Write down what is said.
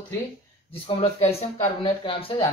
जिसको हम लोग कैल्शियम कार्बोनेट के नाम से जानते हैं।